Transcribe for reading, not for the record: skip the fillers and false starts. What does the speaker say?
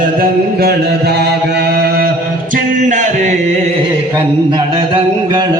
ದಂಗಳದಾಗ ಚಿನ್ನರೇ ಕನ್ನಡದಂಗಳ.